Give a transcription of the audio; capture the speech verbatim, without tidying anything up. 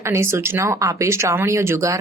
અને સૂચનાઓ આપી શ્રાવણીયો જુગાર.